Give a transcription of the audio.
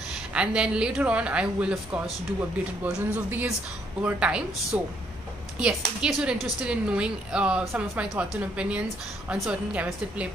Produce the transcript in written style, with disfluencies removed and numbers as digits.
And then later on I will of course do updated versions of these over time. So yes, in case you're interested in knowing some of my thoughts and opinions on certain Chemist at Play.